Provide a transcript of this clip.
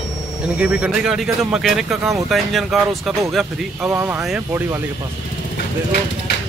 इनकी भी कंट्री गाड़ी का जो मैकेनिक का काम होता है, इंजन कार, उसका तो हो गया फ्री। अब हम आए हैं बॉडी वाले के पास। देखो।